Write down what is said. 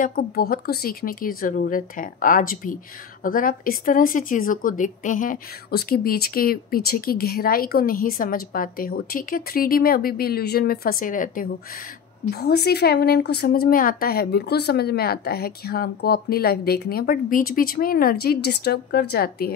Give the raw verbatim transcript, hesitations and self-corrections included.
आपको बहुत कुछ सीखने की ज़रूरत है आज भी। अगर आप इस तरह से चीज़ों को देखते हैं, उसके बीच के पीछे की गहराई को नहीं समझ पाते हो, ठीक है, थ्री डी में अभी भी इल्यूजन में फंसे रहते हो। बहुत सी फेमिनिन को समझ में आता है, बिल्कुल समझ में आता है कि हाँ हमको अपनी लाइफ देखनी है, बट बीच बीच में एनर्जी डिस्टर्ब कर जाती है।